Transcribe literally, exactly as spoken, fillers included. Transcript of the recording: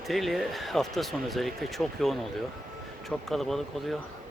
Trilye hafta sonu özellikle çok yoğun oluyor. Çok kalabalık oluyor.